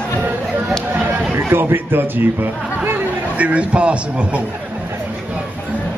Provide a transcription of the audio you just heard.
It got a bit dodgy, but it was passable.